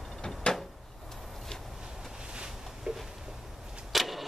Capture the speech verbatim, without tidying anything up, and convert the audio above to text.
(no speech)